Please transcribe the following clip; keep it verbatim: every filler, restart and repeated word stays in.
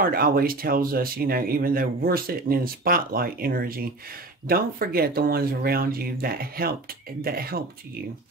Always tells us, you know, even though we're sitting in spotlight energy, don't forget the ones around you that helped, that helped you.